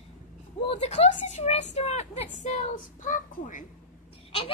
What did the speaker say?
Well, the closest restaurant that sells popcorn. And